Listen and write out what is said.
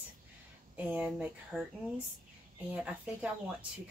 and make curtains. And I think I want to